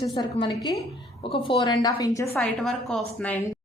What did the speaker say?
వచ్చేసరికి మనకి ఒక 4.5 ఇంచెస్ హైట్ వరకు వస్తున్నాయండి.